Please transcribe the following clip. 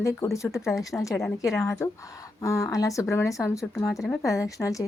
గుడి చుట్టూ ప్రదక్షిణాలు చేయడానికి రాదు. అలా సుబ్రహ్మణ్య స్వామి చుట్టూ మాత్రమే ప్రదక్షిణాలు.